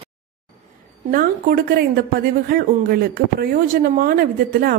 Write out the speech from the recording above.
நான் கொடுக்கிற இந்த பதிவுகள் உங்களுக்கு பிரயோஜனமான விதத்துல.